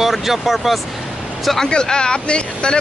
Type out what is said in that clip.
For job purpose. So uncle, আপনি তাহলে।